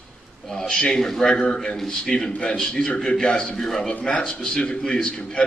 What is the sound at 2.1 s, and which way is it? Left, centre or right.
A man's voice, left.